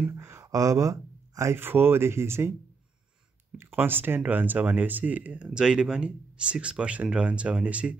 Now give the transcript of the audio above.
अब I4देखि चाहिँ कन्सट्यान्ट रहन्छ भनेपछि जहिले पनि 6% रहन्छ भनेपछि।